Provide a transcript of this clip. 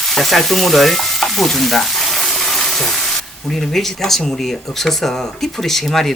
자, 쌀뜨물을 부어준다. 자, 우리는 멸치 다시물이 없어서 디포리 3마리.